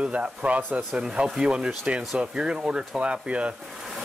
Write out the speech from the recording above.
That process and help you understand. So if you're going to order tilapia,